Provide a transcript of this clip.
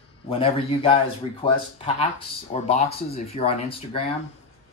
Whenever you guys request packs or boxes, if you're on Instagram,